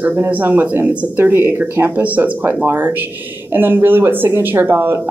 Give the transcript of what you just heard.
Urbanism within, it's a 30-acre campus, so it's quite large. And then really what's signature about